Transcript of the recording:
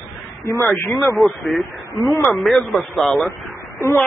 Imagina você, numa mesma sala, um